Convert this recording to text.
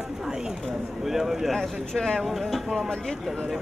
Vai. Se c'è con la maglietta sarebbe.